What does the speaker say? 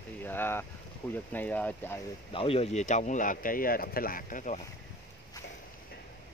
Thì khu vực này chạy đổ vô về trong là cái đập Thới Lạc đó các bạn.